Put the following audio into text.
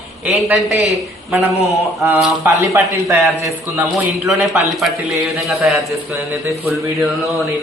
ఏంటంటే మనము పల్లి పట్టీలు తయారు చేసుకుందాము. ఇంట్లోనే పల్లి పట్టీలు ఏ విధంగా తయారు చేసుకునేది అయితే ఫుల్ వీడియోలో నేను.